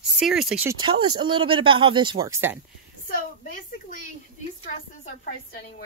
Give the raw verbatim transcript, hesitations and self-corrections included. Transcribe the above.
Seriously, so tell us a little bit about how this works then. So basically, these dresses are priced anywhere.